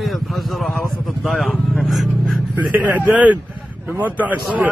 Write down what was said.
تهجروا على وسط الضيعة. اللي قاعدين بمنطقة.